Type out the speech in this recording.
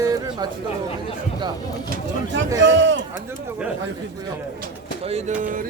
마치도록 하겠습니다. 집회 안정적으로 잘 됐고요. 저희들이.